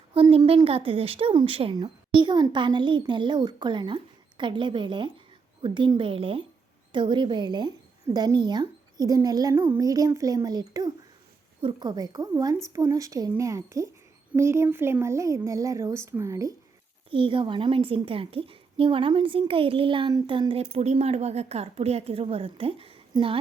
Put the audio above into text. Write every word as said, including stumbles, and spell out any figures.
ಒಂದು ನಿಂಬೆಹಣ್ಣು ಗಾತ್ರದಷ್ಟು ಹುಣಸೆಹಣ್ಣು. ಈಗ ಒಂದು ಪ್ಯಾನಲ್ಲಿ ಇದನ್ನೆಲ್ಲ ಹುರ್ಕೊಳ್ಳೋಣ. ಕಡಲೆಬೇಳೆ, ಉದ್ದಿನಬೇಳೆ, ತೊಗರಿಬೇಳೆ, ಧನಿಯಾ ಇದನ್ನೆಲ್ಲನೂ ಮೀಡಿಯಮ್ ಫ್ಲೇಮಲ್ಲಿಟ್ಟು ಹುರ್ಕೋಬೇಕು. ಒಂದು ಸ್ಪೂನಷ್ಟು ಎಣ್ಣೆ ಹಾಕಿ ಮೀಡಿಯಮ್ ಫ್ಲೇಮಲ್ಲೇ ಇದನ್ನೆಲ್ಲ ರೋಸ್ಟ್ ಮಾಡಿ. ಈಗ ಒಣಮೆಣ್ಸಿನ್ಕಾಯಿ ಹಾಕಿ. ನೀವು ಒಣಮೆಣ್ಸಿನ್ಕಾಯಿ ಇರಲಿಲ್ಲ ಅಂತಂದರೆ ಪುಡಿ ಮಾಡುವಾಗ ಖಾರ ಪುಡಿ ಹಾಕಿದರೂ ಬರುತ್ತೆ. ನಾನು.